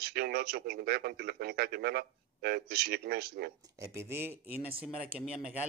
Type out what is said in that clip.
Ισχύουν έτσι όπως μου τα είπαν τηλεφωνικά και εμένα τη συγκεκριμένη στιγμή. Επειδή είναι σήμερα και μια μεγάλη